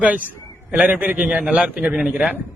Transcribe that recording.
Guys, எல்லாரும் எப்படி இருக்கீங்க? நல்லா இருப்பீங்க அப்படின்னு நினைக்கிறேன்.